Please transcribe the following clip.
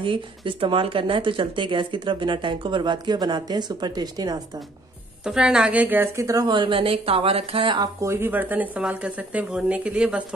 ही इस्तेमाल करना है। तो चलते हैं गैस की तरफ, बिना टाइम को बर्बाद किए बनाते हैं सुपर टेस्टी नाश्ता। तो फ्रेंड आ गए गैस की तरफ और मैंने एक तावा रखा है। आप कोई भी बर्तन इस्तेमाल कर सकते हैं भूनने के लिए। बस।